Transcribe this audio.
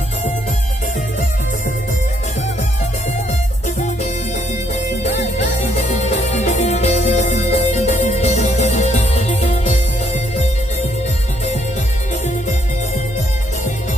(no speech)